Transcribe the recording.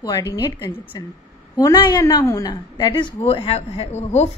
Coordinate conjunction. होना या ना होना, that is हो।